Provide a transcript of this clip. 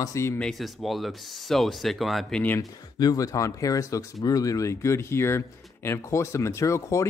Honestly, makes this wallet look so sick in my opinion. Louis Vuitton Paris looks really, really good here. And of course, the material quality.